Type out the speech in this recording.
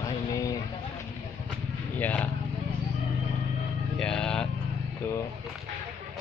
Nah, ini ya, ya tuh.